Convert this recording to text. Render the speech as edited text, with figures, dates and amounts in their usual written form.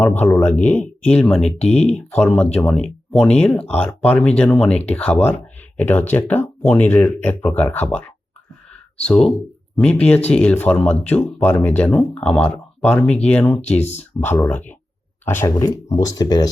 ভালো লাগে, ইল মানে টি, ফরমাজ্জো মানে পনির, আর পারমিজানো মানে একটি খাবার, এটা হচ্ছে একটা পনিরের এক প্রকার খাবার। সো মি পিয়াচে ইল ফরমাজ্জো পারমিজানো, আমার পারমিগিয়ানো চিজ ভালো লাগে। আশা করি বুঝতে পেরেছেন।